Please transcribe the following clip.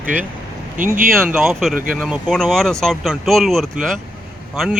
இங்கேயும் அந்த ஆஃபர் இருக்குது. நம்ம போன வாரம் சாப்பிட்டோம் டோல்வொர்த்தில்.